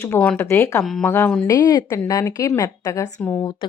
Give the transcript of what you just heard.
బాగుంటుంది, కమ్మగా ఉండి తినడానికి మెత్తగా స్మూత్గా.